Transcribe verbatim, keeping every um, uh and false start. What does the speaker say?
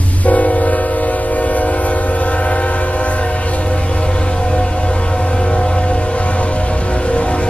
(no speech)